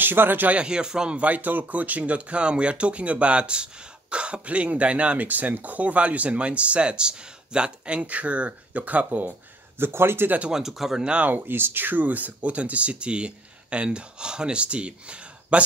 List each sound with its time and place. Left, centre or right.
0.0 s a man's voice: right
0.5 s speech: right
1.2 s speech: right
9.8 s a man's voice: right
10.5 s speech: centre
11.2 s speech: right